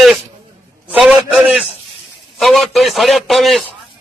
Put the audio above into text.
28, 28.25, 28.5, 28.5.